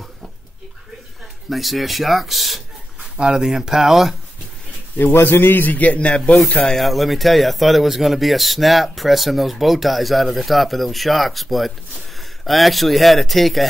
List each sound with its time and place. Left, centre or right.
1.5 s a man's voice: centre
3.0 s speech: centre
4.9 s a man's voice: left
6.8 s a man's voice: centre